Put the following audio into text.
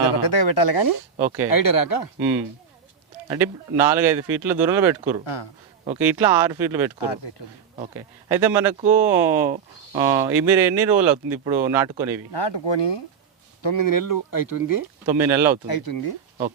పెద్దగా పెట్టాలి కానీ ఐడియా రాక. అంటే 4-5 ఫీట్ల దూరంలో పెట్టుకోరు. ఓకే, ఇట్లా 6 ఫీట్లు పెట్టుకోరు. ఓకే, అయితే మనకు మీరు ఎన్ని రోజులు అవుతుంది ఇప్పుడు నాటుకొనివి? నాటుకొని 9 నెలలు అవుతుంది. 9 నెలలు అవుతుంది. అవుతుంది.